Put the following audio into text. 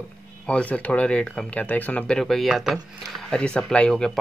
Wholesale थोड़ा rate कम क्या आता है, 190 रुपये की आता है। और ये सप्लाई हो गया।